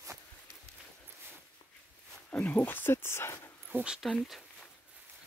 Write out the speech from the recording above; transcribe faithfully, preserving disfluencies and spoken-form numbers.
Ein Hochsitz, Hochstand.